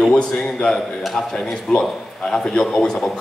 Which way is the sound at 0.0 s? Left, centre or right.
Centre.